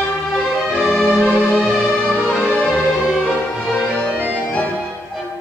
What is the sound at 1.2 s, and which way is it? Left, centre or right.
Music, left.